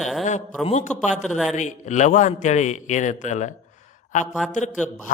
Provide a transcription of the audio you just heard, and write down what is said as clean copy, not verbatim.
ಪ್ರಮುಖ ಪಾತ್ರಧಾರಿ ಲವ ಅಂತೇಳಿ ಏನಿರ್ತಲ್ಲ, ಆ ಪಾತ್ರಕ್ಕೆ.